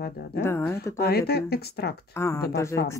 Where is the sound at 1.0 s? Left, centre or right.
Left.